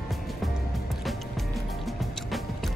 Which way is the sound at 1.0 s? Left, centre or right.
Centre.